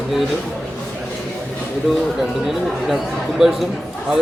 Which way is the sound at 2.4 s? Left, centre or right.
Centre.